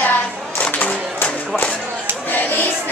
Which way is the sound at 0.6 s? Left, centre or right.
Left.